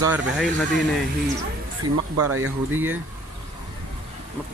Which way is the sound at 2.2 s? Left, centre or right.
Right.